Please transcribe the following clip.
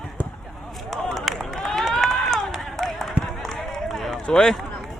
สวย